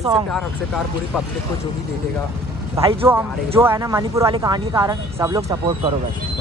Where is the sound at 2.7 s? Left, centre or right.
Centre.